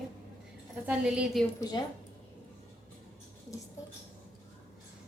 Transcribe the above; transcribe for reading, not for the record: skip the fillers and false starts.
आता चाललेली आहे देवपूजा. दिसतंय.